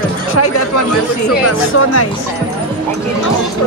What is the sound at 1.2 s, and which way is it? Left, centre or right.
Speech, left.